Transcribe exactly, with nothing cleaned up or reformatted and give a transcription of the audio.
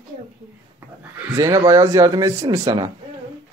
Zeynep, Ayaz yardım etsin mi sana?